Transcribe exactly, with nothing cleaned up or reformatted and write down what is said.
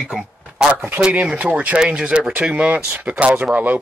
Our complete inventory changes every two months because of our low